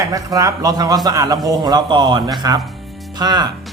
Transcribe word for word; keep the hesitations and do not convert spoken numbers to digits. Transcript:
นะครับ เราทำความสะอาดลำโพงของเราก่อนนะครับ ผ้า